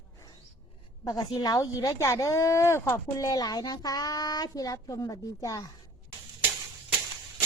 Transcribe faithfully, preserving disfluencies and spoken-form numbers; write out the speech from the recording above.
บักกะสิเหลาอีกแล้วจ้าเด้อขอบคุณหลาย ๆ นะคะ ที่รับชมสวัสดีจ้า